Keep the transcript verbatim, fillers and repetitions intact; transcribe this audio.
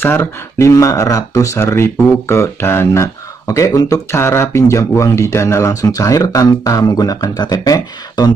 lima ratus ribu ke Dana. Oke, untuk cara pinjam uang di Dana langsung cair tanpa menggunakan K T P, tonton.